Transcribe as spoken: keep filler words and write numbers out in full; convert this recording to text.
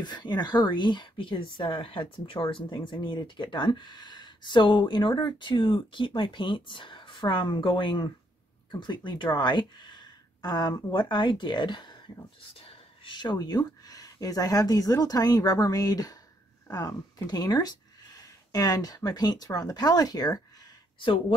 In a hurry because I uh, had some chores and things I needed to get done. So in order to keep my paints from going completely dry, um, what I did, I'll just show you, is I have these little tiny Rubbermaid um, containers, and my paints were on the palette here. So what